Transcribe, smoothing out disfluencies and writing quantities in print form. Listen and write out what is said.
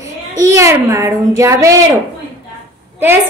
y armar un llavero.